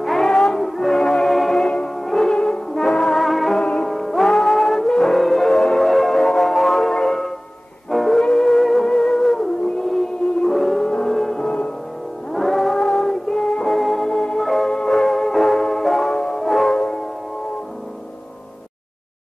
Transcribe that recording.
And pray each night for me. Till we meet again.